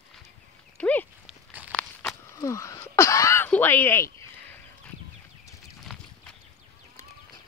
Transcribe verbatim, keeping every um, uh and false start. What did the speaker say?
Come here. Oh. Lady.